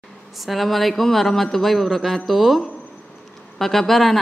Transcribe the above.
Assalamualaikum warahmatullahi wabarakatuh. Apa kabar?